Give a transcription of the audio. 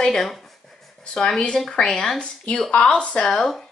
I don't. So I'm using crayons. You also